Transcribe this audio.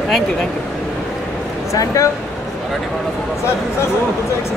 Thank you, thank you. Santa. Sir, sir.